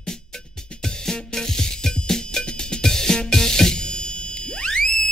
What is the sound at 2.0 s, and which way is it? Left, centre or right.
Music, centre.